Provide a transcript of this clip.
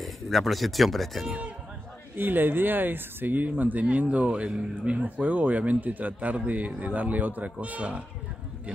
La proyección para este año. Y la idea es seguir manteniendo el mismo juego, obviamente tratar de darle otra cosa que